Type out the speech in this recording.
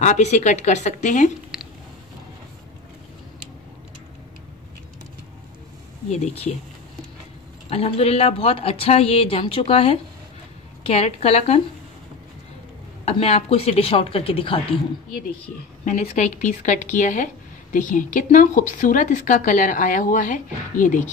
आप इसे कट कर सकते हैं। ये देखिए, अल्हम्दुलिल्लाह बहुत अच्छा ये जम चुका है कैरेट कलाकंद। अब मैं आपको इसे डिश आउट करके दिखाती हूँ। ये देखिए, मैंने इसका एक पीस कट किया है। देखिए कितना खूबसूरत इसका कलर आया हुआ है। ये देखिए।